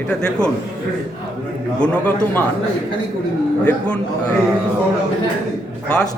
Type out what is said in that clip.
এটা দেখুন গুণগত মান দেখুন, ফার্স্ট।